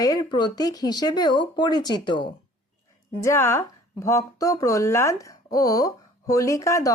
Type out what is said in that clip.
প্রতীক হিসেবেও পরিচিত, যা ভক্ত প্রহ্লাদ ও হোলিকা।